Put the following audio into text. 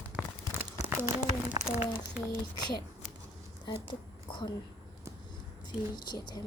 ตัวได้เป็นตัว secret นะทุกคน secret เห็น